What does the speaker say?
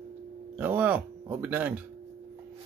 Oh well, I'll be danged.